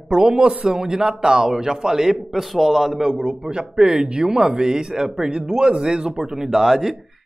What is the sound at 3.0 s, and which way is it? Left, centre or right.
A man's voice, centre.